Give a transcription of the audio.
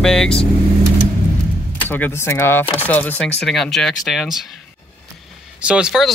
Bags. So we'll get this thing off. I still have this thing sitting on jack stands. So as far as